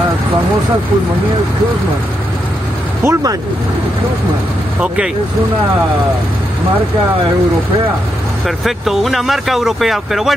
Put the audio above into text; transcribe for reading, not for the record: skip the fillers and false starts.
Las famosas pulmonías Crosman. Pullman. Crosman. Ok. Es una marca europea. Perfecto, una marca europea, pero bueno.